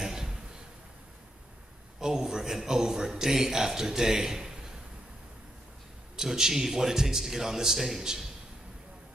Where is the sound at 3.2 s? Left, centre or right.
Centre.